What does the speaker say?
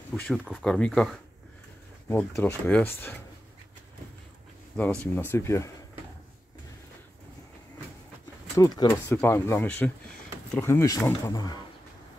Puściutko w karmikach. Wody troszkę jest. Zaraz im nasypię. Trutkę rozsypałem dla myszy. Trochę mysz mam, panowie.